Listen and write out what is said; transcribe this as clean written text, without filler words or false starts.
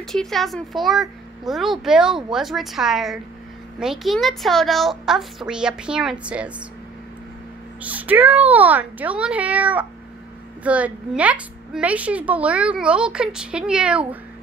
2004, Little Bill was retired, making a total of 3 appearances. Still on Dylan here. The next Macy's balloon will continue.